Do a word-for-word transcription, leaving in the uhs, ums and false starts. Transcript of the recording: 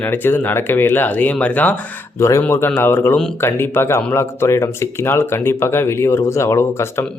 நினச்சது நடக்கவே இல்லை. அதே மாதிரி தான் துரைமுருகன் அவர்களும் கண்டிப்பாக அமலாக்கத்துறையிடம் சிக்கினால் கண்டிப்பாக வெளியே வருவது அவ்வளவு கஷ்டம்.